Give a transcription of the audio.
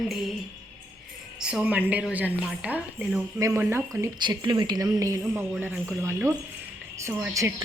అండి. So Monday రోజు అనమాట. మేము మొన్న కొన్ని చెట్లు పెట్టినాం, నేను మా ఓనర్ అంకుల్ వాళ్ళు. సో ఆ చెట్లు.